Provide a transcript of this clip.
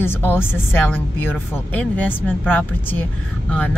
Is also selling beautiful investment property.